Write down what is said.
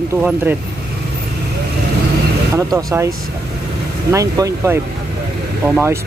200. Ano to? Size 9.5. O, maayos.